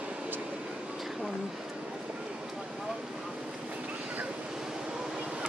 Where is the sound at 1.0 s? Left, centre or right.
Centre.